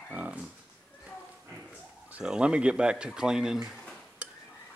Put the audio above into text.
So let me get back to cleaning.